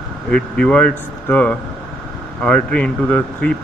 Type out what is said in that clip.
It divides the artery into the three.